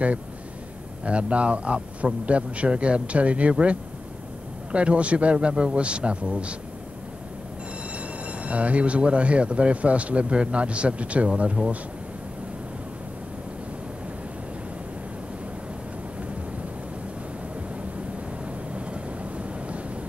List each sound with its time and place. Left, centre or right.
1.0 s speech: right
4.7 s a man's voice: right
8.3 s speech: right
18.9 s vehicle: right